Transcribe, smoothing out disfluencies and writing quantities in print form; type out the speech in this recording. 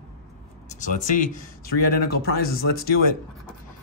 So let's see, 3 identical prizes, let's do it.